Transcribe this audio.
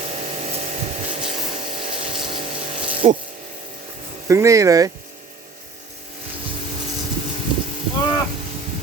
โอ้ ถึงนี่เลย